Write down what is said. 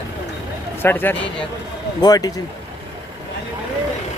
4.5. गुवाहाटीची.